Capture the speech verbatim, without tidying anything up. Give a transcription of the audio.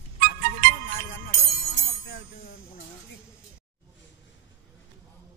అతను చెప్పాడు నాలుగు అన్నాడు, మనం ఒకటే అనుకున్నాము.